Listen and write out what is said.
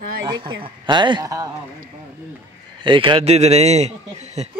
ہیں؟ اے کھڑدی تے نہیں۔